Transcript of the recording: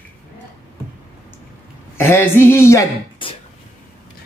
هذه يد.